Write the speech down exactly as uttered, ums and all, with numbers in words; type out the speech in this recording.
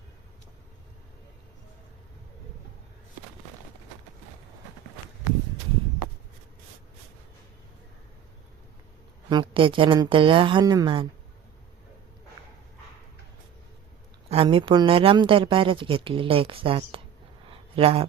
मग त्याच्यानंतर हनुमान. आम्ही पूर्ण राम दरबारच घेतलेला एक साथ. राम.